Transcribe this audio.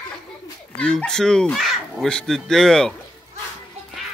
YouTube, what's the deal?